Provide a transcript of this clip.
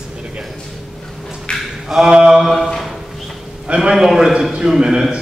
Again. I might lower it to 2 minutes.